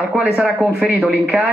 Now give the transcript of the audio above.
Al quale sarà conferito l'incarico.